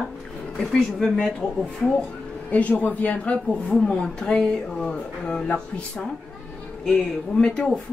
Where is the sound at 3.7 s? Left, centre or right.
Centre.